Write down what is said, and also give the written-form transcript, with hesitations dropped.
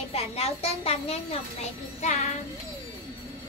朋友登等呢用尾片單。